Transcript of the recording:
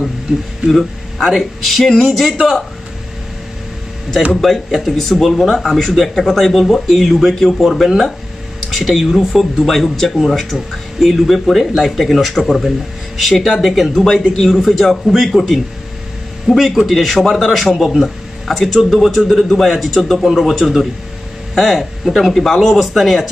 Europe. আরে সে নিজেই তো, যাই হোক ভাই, এত কিছু বলবো না, আমি শুধু একটা কথাই বলবো, এই লুবে কেউ পড়বেন না, সেটা ইউরোপ হোক, দুবাই হোক, যে কোনো রাষ্ট্র হোক, এই লুবে পড়ে লাইফটাকে নষ্ট করবেন না। সেটা দেখেন, দুবাই থেকে ইউরোপে যাওয়া খুবই কঠিন, খুবই কঠিন, সবার দ্বারা সম্ভব না। আজকে 14 বছর ধরে দুবাই আছি, 14-15 বছর ধরে, হ্যাঁ, মোটামুটি ভালো অবস্থানে আছি।